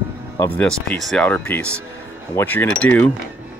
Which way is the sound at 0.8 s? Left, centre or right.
Centre.